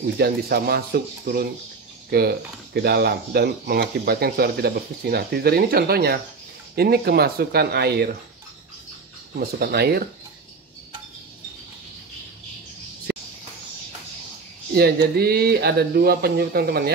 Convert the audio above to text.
Hujan bisa masuk turun ke dalam dan mengakibatkan suara tidak berfungsi. Nah, tweeter ini contohnya, ini kemasukan air. Kemasukan air. Ya, jadi ada dua penyebab teman-teman ya.